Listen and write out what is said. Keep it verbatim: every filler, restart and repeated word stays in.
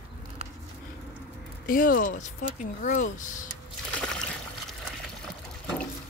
Ew, it's fucking gross.